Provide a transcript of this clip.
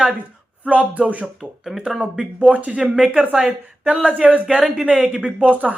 आधीच फ्लॉप जाऊ शकतो. तर मित्रांनो, बिग बॉसचे जे मेकर्स आहेत त्यांनाच यावेळेस गॅरंटी नाही आहे की बिग बॉसचा.